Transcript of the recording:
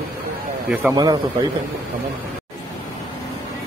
Y están buenas las tostaditas, están buenas.